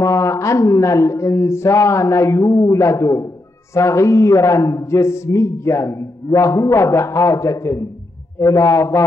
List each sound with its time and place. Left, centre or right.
0.0 s a man's voice: left